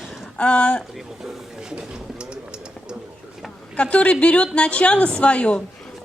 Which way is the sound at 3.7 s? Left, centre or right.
Left.